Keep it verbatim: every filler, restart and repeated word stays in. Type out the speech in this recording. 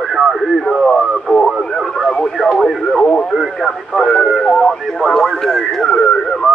Changé là, pour neuf Bravo Charlie zéro deux quatre. Euh, on n'est pas loin de Gilles, je